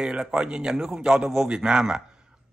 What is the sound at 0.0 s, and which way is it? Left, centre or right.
A man's voice, centre.